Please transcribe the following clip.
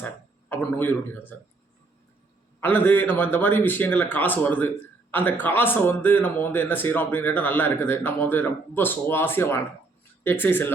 Sir, அப்படின்னு நோய் நொடி வருது. அல்லது நம்ம இந்த மாதிரி விஷயங்களில் காசு வருது, அந்த காசை வந்து நம்ம வந்து என்ன செய்கிறோம் அப்படின்னு கேட்டால் நல்லா இருக்குது, நம்ம வந்து ரொம்ப சுவாசியாக வாழ்கிறோம், எக்ஸசைஸ் இல்லை.